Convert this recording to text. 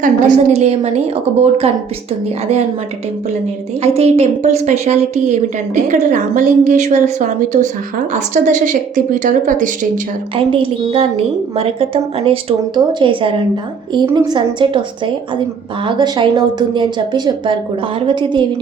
ఆనంద నిలయం అని ఒక బోర్డు కనిపిస్తుంది. అదే అన్నమాట టెంపుల్ అనేది. అయితే ఈ టెంపుల్ స్పెషాలిటీ ఏమిటంటే ఇక్కడ రామలింగేశ్వర స్వామితో సహా అష్టాదశ శక్తి పీఠాలు ప్రతిష్ఠించారు. అండ్ ఈ లింగాన్ని మరకతం అనే స్టోన్ తో చేశారంట. ఈవినింగ్ సన్సెట్ వస్తే అది బాగా షైన్ అవుతుంది అని చెప్పి చెప్పారు కూడా. పార్వతీదేవిని.